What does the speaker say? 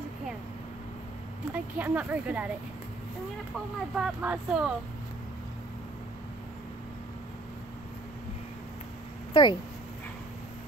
You can. I can't, I'm not very good at it. I'm gonna pull my butt muscle. 3.